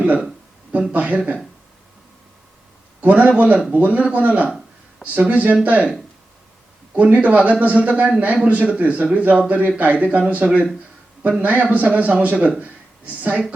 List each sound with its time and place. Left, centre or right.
0.0 s speech: right
3.0 s speech: right
6.9 s speech: right
12.5 s a sound: right